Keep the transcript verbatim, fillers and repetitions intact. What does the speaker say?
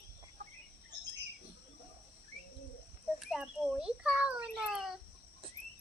नुसता पोळी खाऊ ना.